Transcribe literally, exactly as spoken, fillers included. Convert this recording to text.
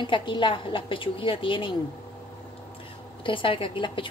Que aquí las, las pechuguitas tienen, ustedes saben que aquí las pechuguitas